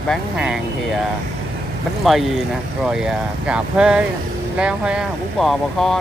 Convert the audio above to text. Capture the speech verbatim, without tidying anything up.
Bán hàng thì bánh mì nè, rồi cà phê, leo hoe, bún bò, bò kho.